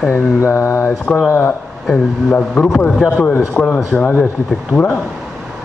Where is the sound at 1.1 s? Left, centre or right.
Left.